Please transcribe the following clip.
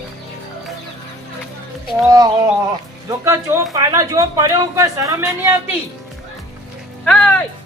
ઓહો, જોકા ચો પાલા જો પડ્યો, કોઈ શરમે નહીં આવતી. એય!